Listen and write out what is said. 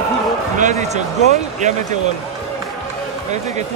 Me has dicho gol y ha metido gol. Parece que tú.